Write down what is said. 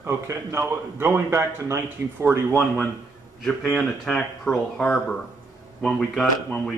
Okay, now going back to 1941 when Japan attacked Pearl Harbor, when we